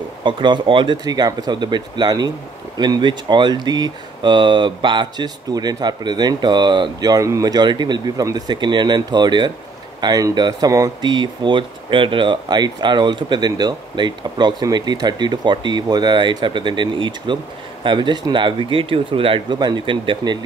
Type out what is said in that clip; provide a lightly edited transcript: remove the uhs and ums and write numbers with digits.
Across all the three campuses of the BITS Pilani, in which all the batches students are present. Your majority will be from the second year and third year, and some of the fourth year ites are also present there. Like approximately 30 to 40 fourth year ites are present in each group. I will just navigate you through that group and you can definitely